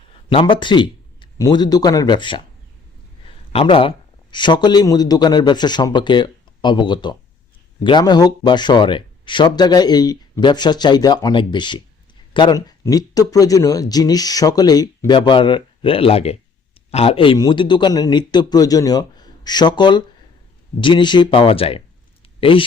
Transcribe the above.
Number 3, মুদির দোকানের ব্যবসা। আমরা সকলেই মুদির দোকানের ব্যবসা সম্পর্কে অবগত। গ্রামে হোক বা শহরে, সব জায়গায় এই ব্যবসার চাহিদা অনেক বেশি, কারণ নিত্য প্রয়োজনীয় জিনিস সকলেই ব্যবহারে লাগে। আর এই মুদির দোকানের নিত্য প্রয়োজনীয় সকল জিনিসই পাওয়া যায়। এই।